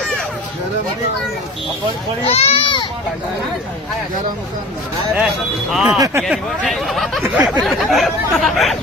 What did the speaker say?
हाँ।